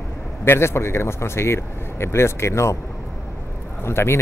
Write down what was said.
Verdes porque queremos conseguir empleos que no contaminen.